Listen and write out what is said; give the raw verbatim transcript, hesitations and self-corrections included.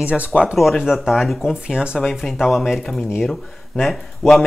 Às quatro horas da tarde, o Confiança vai enfrentar o América Mineiro, né? O